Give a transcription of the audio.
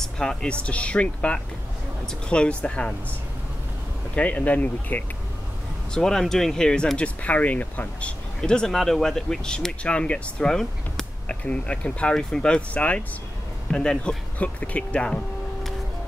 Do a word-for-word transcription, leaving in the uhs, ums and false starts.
Part is to shrink back and to close the hands. Okay, and then we kick. So what I'm doing here is I'm just parrying a punch. It doesn't matter whether which which arm gets thrown. I can I can parry from both sides and then hook, hook the kick down.